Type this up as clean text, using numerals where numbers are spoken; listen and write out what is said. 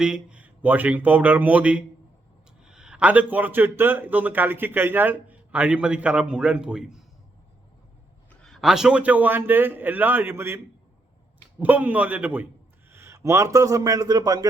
Washing powder Modi. അത് കുറച്ചിട്ട് ഇതൊന്ന് കലക്കി കഴിഞ്ഞാൽ അഴിമതിക്കറ മുഴുവൻ പോയി. അശോക് ചൗഹാന്റെ എല്ലാ അഴിമതിയും ബും എന്ന് പറഞ്ഞിട്ട് പോയി. വാർത്താ സമ്മേളനത്തിൽ.